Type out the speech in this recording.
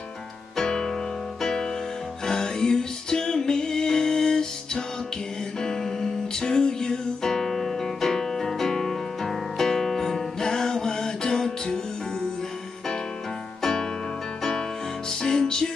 I used to miss talking to you, but now I don't do that. Since you